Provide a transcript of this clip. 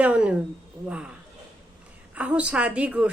जाऊन वा. अहो, साधी गोष्ट.